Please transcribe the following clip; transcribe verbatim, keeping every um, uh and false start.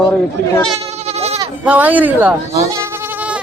எப்படி போகுது? நான் வாங்கிறீங்களா?